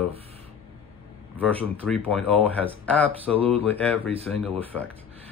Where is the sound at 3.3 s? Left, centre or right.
Centre.